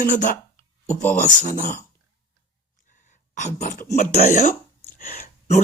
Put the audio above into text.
ದಿನದ ಉಪವಾಸನ ಆಗಬಾರ್ದು. ಮತ್ತಾಯ.